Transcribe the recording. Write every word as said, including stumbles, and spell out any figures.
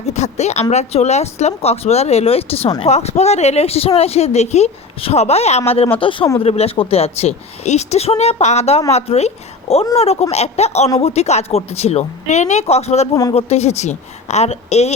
থাকতে আমরা চলে আসলাম কক্সবাজার রেলওয়ে স্টেশনে। কক্সবাজার রেলওয়ে স্টেশনে এসে দেখি সবাই আমাদের মতো সমুদ্র বিলাস করতে যাচ্ছে। স্টেশনে পা দেওয়া মাত্রই অন্যরকম একটা অনুভূতি কাজ করতেছিল। ট্রেনে কক্সবাজার ভ্রমণ করতে এসেছি আর এই।